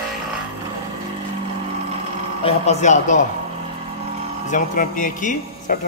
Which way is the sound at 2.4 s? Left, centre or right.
Left.